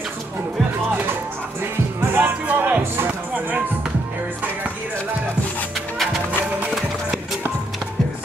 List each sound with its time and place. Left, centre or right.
2.0 s music: right
2.4 s music: right